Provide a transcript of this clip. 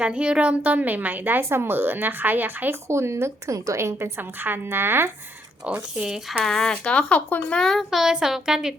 การที่เริ่มต้นใหม่ ๆ ได้เสมอนะคะ อยากให้คุณนึกถึงตัวเองเป็นสำคัญนะ โอเคค่ะ ก็ขอบคุณมากเลยสำหรับการติด